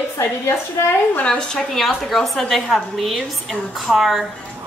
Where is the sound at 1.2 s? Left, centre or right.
Centre.